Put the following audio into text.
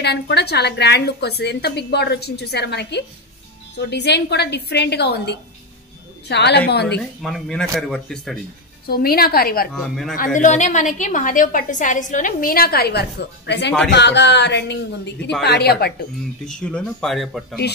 చేయడానికి కూడా చాలా గ్రాండ్ లుక్ వస్తుంది. ఎంత బిగ్ బార్డర్ వచ్చింది చూసారా మనకి. సో డిజైన్ కూడా డిఫరెంట్ గా ఉంది, చాలా బాగుంది. మనకి మీనాకారి వర్క్ ఇస్తాడు. సో మీనాకారి వర్క్, అందులోనే మనకి మహాదేవ్ పట్టు శారీస్ లోనే మీనాకారి వర్క్ ప్రెసెంట్ బాగా రన్నింగ్ ఉంది. ఇది పాడియా పట్టు, టిష్యూలోనే పాడియా పట్టు.